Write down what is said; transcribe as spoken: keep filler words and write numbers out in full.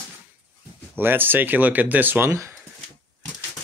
Let's take a look at this one.